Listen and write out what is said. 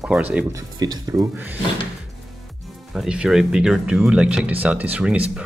course able to fit through. But if you're a bigger dude, like check this out, this ring is